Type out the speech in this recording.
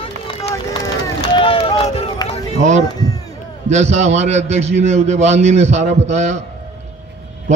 और जैसा हमारे अध्यक्ष जी ने, उदयभान जी ने सारा बताया।